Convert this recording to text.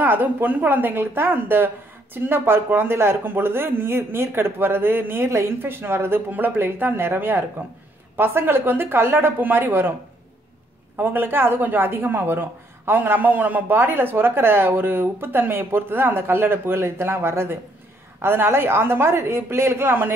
அதுவும் பொன் குழந்தைங்களுக்கு தான் அந்த சின்ன குழந்தையில இருக்கும் பொழுது நீர்க்கடுப்பு வர்றது, நீரில் இன்ஃபெக்ஷன் வர்றது பொம்பளை பிள்ளைகளுக்கு தான் நிறையா இருக்கும். பசங்களுக்கு வந்து கல்லடைப்பு மாதிரி வரும், அவங்களுக்கு அது கொஞ்சம் அதிகமாக வரும். அவங்க நம்ம பாடியில் சுரக்கிற ஒரு உப்புத்தன்மையை பொறுத்து தான் அந்த கல்லடைப்புகள் இதெல்லாம் வர்றது. அதனால் அந்த மாதிரி பிள்ளைகளுக்கெல்லாம் நம்ம.